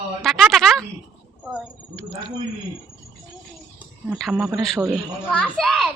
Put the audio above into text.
টাকা টাকা। আমার ঠাম্মা ওখানে শোবে।